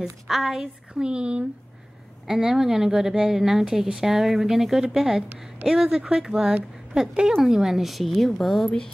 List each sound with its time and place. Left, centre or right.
0.0 s a woman's voice: centre
2.2 s a woman's voice: centre